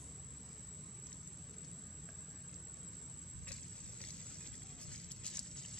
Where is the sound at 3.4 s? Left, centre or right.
Left.